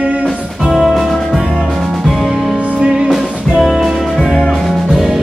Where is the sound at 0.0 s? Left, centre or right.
Right.